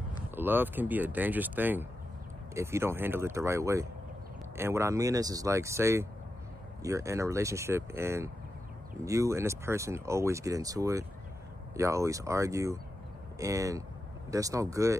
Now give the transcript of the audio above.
Love can be a dangerous thing if you don't handle it the right way. And what I mean is like, say you're in a relationship and you and this person always get into it, y'all always argue, and there's no good.